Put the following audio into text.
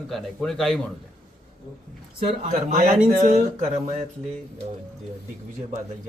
नाही, कोणी काही म्हणू द्या. सर, अदानींचं करमाळ्यातले दिग्विजय बागल.